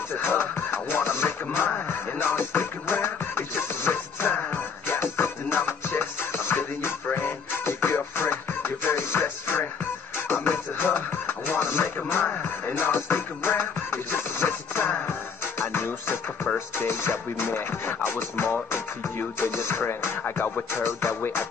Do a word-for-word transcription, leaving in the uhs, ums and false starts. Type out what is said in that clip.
To her, I wanna make her mine, and all this sticking around, it's just a waste of time. Got something on my chest, I'm feeling your friend, your girlfriend, your very best friend. I'm into her, I wanna make her mine, and all this sticking around, it's just a waste of time. I knew since the first day that we met, I was more into you than your friend. I got with her, that way I